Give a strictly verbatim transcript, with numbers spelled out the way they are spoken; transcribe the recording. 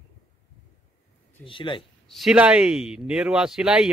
सिलाई। सिलाई, नेरुवा सिलाई।